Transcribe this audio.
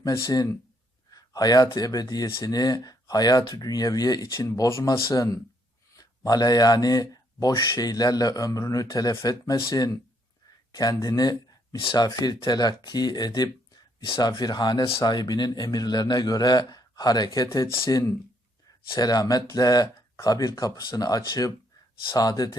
Etmesin. Hayat-ı ebediyesini hayat-ı dünyeviye için bozmasın. Malayani boş şeylerle ömrünü telef etmesin. Kendini misafir telakki edip misafirhane sahibinin emirlerine göre hareket etsin. Selametle kabir kapısını açıp saadet.